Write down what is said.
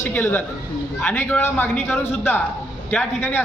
केलं जातं. अनेक वेळा मागणी करून सुद्धा त्या ठिकाणी.